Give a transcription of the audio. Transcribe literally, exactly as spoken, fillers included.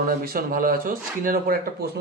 ভীষণ ভালো আছো। স্ক্রিনের ওপর একটা প্রশ্ন।